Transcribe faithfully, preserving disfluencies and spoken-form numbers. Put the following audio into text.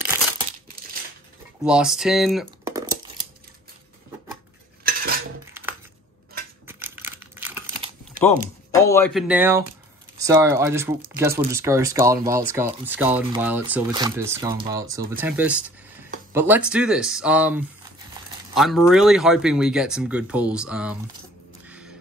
Last tin. Boom. All open now. So I just guess we'll just go Scarlet and Violet, Scarlet, Scarlet and Violet, Silver Tempest, Scarlet and Violet, Silver Tempest. But let's do this. Um, I'm really hoping we get some good pulls. Um,